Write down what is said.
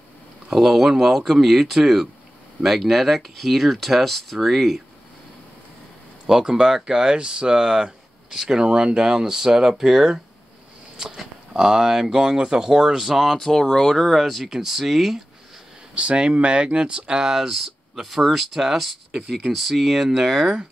Hello and welcome YouTube. Magnetic Heater Test 3. Welcome back, guys. Just going to run down the setup here. I'm going with a horizontal rotor, as you can see. Same magnets as the first test, if you can see in there.